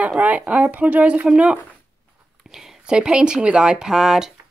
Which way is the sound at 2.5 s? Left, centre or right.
Centre.